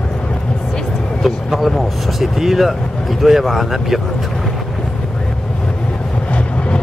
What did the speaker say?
Donc normalement sur cette île, il doit y avoir un labyrinthe.